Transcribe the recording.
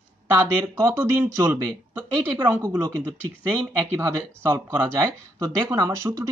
তাদের কতদিন চলবে? তো এই টাইপের অঙ্কগুলো কিন্তু ঠিক সেম একইভাবে সলভ করা যায়। তো দেখুন, আমার সূত্রটি।